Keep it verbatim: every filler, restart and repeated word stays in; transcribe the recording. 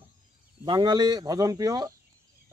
বাঙালি ভজনপ্রিয়।